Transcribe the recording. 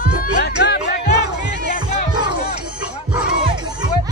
Back up, back up, kids, back up.